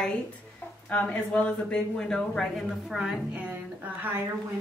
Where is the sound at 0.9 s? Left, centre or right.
Left.